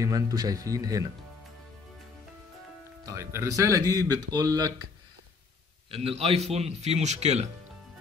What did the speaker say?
ما أنتم شايفين هنا. طيب الرسالة دي بتقول لك ان الايفون فيه مشكلة.